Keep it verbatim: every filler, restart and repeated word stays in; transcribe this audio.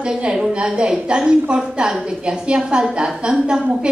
Tener una ley tan importante que hacía falta a tantas mujeres.